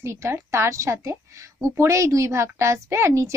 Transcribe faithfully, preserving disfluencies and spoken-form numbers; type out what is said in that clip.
Litre, তার সাথে উপরে এই দুই ভাগটা আসবে আর নিচে।